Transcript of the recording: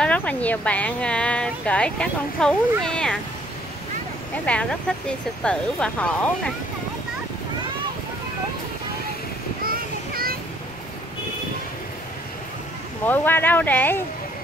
Có rất là nhiều bạn cởi các con thú nha. Các bạn rất thích đi sư tử và hổ nè. Muội qua đâu để?